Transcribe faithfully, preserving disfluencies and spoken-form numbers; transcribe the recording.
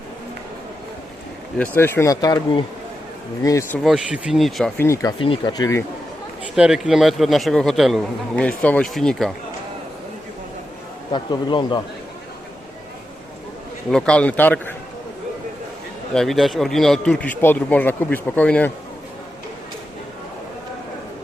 Jesteśmy na targu w miejscowości Finicza, Finika, Finika, czyli cztery kilometry od naszego hotelu. Miejscowość Finika. Tak to wygląda. Lokalny targ. Jak widać, oryginal Turkish podrób można kupić spokojnie.